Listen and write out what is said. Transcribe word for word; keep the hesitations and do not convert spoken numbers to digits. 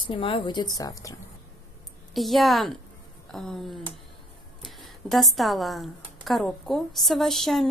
Снимаю, выйдет завтра. Я эм, достала коробку с овощами.